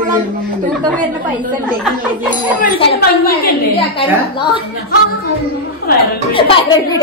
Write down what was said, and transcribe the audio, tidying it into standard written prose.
തൂക്കം വരുന്ന പൈസ ഉണ്ട്.